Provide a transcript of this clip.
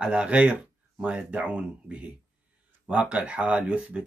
على غير ما يدعون به. واقع الحال يثبت.